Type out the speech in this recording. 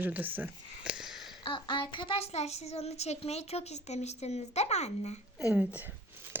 Odası. Arkadaşlar, siz onu çekmeyi çok istemiştiniz, değil mi anne? Evet.